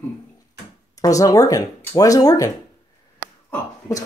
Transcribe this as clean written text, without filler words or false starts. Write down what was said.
Oh, it's not working. Why isn't it working? Oh, what's